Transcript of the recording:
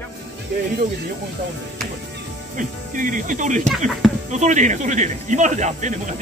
で、広げて横に倒れて。はい、ギリギリ、はい、倒れて。それでいいね、それでいいね。今ので合ってんねん、もう。